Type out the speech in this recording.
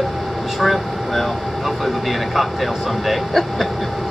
The shrimp, well, hopefully they'll be in a cocktail someday.